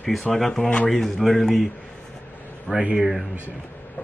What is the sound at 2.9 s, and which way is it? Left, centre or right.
Speech, centre.